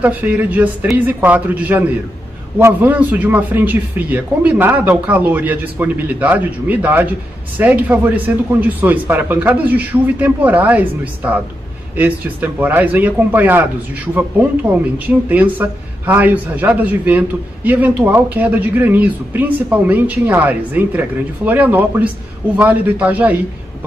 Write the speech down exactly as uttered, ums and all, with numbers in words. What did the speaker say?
Quarta-feira, dias três e quatro de janeiro. O avanço de uma frente fria, combinada ao calor e à disponibilidade de umidade, segue favorecendo condições para pancadas de chuva e temporais no estado. Estes temporais vêm acompanhados de chuva pontualmente intensa, raios, rajadas de vento e eventual queda de granizo, principalmente em áreas entre a Grande Florianópolis, o Vale do Itajaí, o